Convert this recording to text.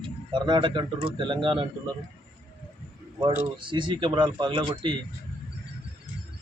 కర్ణాటక అంటున్నారు, తెలంగాణ అంటున్నారు. వాడు సీసీ కెమెరాలు పగలగొట్టి.